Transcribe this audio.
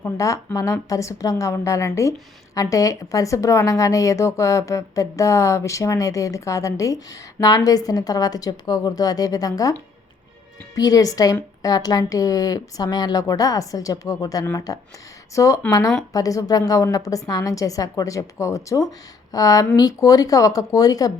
కాకుండా మనం పరిశుభ్రంగా ఉండాలండి. అంటే పరిశుభ్రం అనగానే ఏదో ఒక పెద్ద విషయం అనేది ఏది కాదండి. నాన్ వెజ్ తిన్న తర్వాత చెప్పుకోకూడదు. అదేవిధంగా పీరియడ్స్ టైం అట్లాంటి సమయాల్లో కూడా అస్సలు చెప్పుకోకూడదు అనమాట. సో మనం పరిశుభ్రంగా ఉన్నప్పుడు స్నానం చేశాక కూడా చెప్పుకోవచ్చు. మీ కోరిక, ఒక కోరిక.